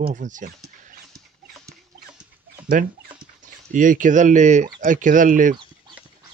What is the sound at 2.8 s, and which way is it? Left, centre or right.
Speech, right.